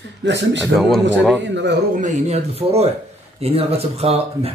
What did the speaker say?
لا. هذا هو المراد. راه رغم يعني هاد الفروع يعني راه غتبقى.